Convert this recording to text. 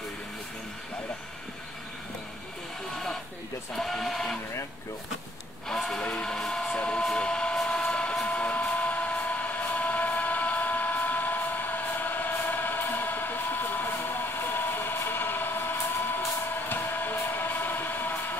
Food in with him later. He got some in around? Cool. Once we leave and he settles, we'll actually start looking for it.